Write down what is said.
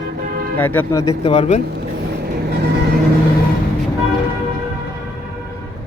গাড়িটা আপনারা দেখতে পারবেন।